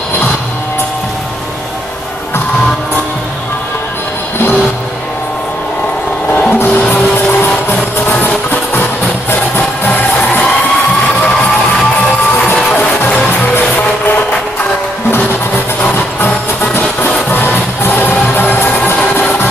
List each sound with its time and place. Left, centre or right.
6.3 s music: left
13.6 s music: left
16.7 s music: left